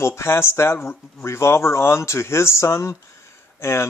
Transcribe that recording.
Will pass that revolver on to his son, and